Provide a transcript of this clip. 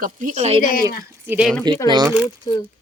กับพริกอะไรนั่นอีกสีแดงน้ำพริกอะไรไม่รู้เธอ